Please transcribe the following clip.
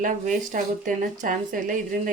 Waste ಆಗುತ್ತೆ ಅನ್ನೋ ಚಾನ್ಸೇ ಇಲ್ಲ. ಇದರಿಂದ.